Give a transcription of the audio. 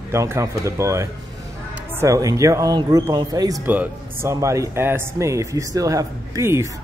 Don't come for the boy. So in your own group on Facebook, somebody asked me if you still have beef.